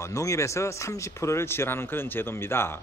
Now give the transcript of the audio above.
농협에서 30%를 지원하는 그런 제도입니다.